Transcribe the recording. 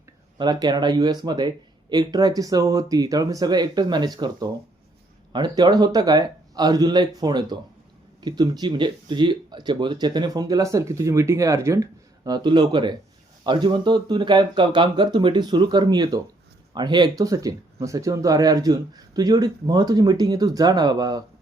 मला कॅनडा USमध्ये एकटं राहायची सवय होती, त्यामुळे मी सगळं एकटंच मॅनेज करतो. आणि तेवढंच होतं काय, अर्जुनला एक फोन येतो की तुमची म्हणजे तुझी चैतन्य फोन केला असेल की तुझी मीटिंग आहे अर्जंट, तू लवकर आहे. अर्जुन म्हणतो, तू काय काम कर, तू मीटिंग सुरू कर, मी येतो. आणि हे ऐकतो सचिन. मग सचिन म्हणतो, अरे अर्जुन, तुझी एवढी महत्त्वाची मीटिंग आहे, तू जा ना बाबा.